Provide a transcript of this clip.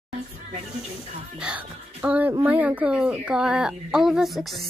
Ready to drink coffee. My uncle got all of us.